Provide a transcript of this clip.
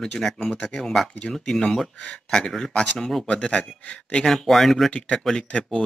জন্য 1 নম্বর থাকে এবং বাকির জন্য 3 নম্বর থাকে, টোটাল 5 নম্বর উপপাদ্যে থাকে। তো এখানে পয়েন্টগুলো ঠিকঠাক করে লিখতে হয়।